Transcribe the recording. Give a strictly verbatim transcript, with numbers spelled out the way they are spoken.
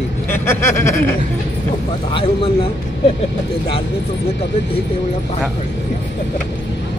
बताए मन ना ते डालबे तो मैं कभी ठीक है बोला पार कर देगा।